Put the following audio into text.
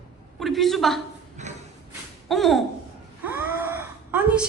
우리 비주 봐. 어머. 아니.